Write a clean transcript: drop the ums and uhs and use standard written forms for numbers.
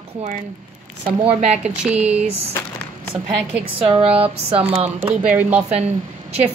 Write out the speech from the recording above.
Corn, some more mac and cheese, some pancake syrup, some blueberry muffin.